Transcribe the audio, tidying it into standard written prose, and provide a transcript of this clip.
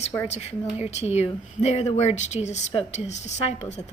These words are familiar to you. They are the words Jesus spoke to his disciples at the